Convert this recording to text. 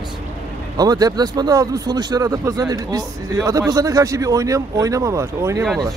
Ama deplasmanda aldığımız sonuçlar Adapazarı'na Yani Adapazarı'na karşı bir oynama var. Oynayamama Yani var.